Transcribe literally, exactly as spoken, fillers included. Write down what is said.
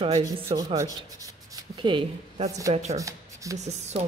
Trying so hard. Okay, that's better. This is so